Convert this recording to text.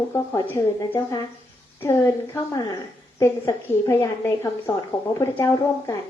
ก็ขอเชิญนะเจ้าค่ะเชิญเข้ามาเป็นสักขีพยานในคำสอนของพระพุทธเจ้าร่วมกัน